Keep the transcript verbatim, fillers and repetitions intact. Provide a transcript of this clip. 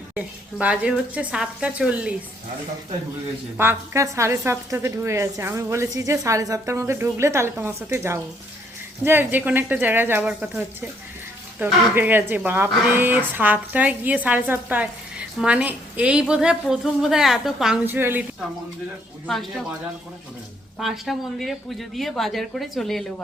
বাজে হচ্ছে সাতটা চল্লিশ, সাড়ে সাতটায় ঢুকে গেছে। পাক্কা সাড়ে সাতটাতে ঢুকে গেছে। আমি বলেছি যে সাড়ে সাতটার মধ্যে ঢুকলে তাহলে তোমার সাথে যাবো, যাই হোক, যে কোনো একটা জায়গায় যাওয়ার কথা হচ্ছে, তো ঢুকে গেছে। বাপরে, সাতটায় গিয়ে সাড়ে সাতটায়, মানে এই বোধহয় প্রথম বোধহয় এত পাংচুয়ালিটি। মন্দিরে পুজো দিয়ে বাজার করে চলে গেল। পাঁচটা মন্দিরে পুজো দিয়ে বাজার করে চলে এলো।